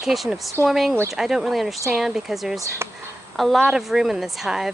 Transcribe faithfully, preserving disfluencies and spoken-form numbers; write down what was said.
Of swarming, which I don't really understand because there's a lot of room in this hive.